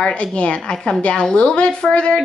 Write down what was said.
Again, I come down a little bit further.